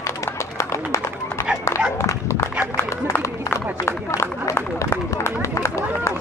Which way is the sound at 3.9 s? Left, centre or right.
Left.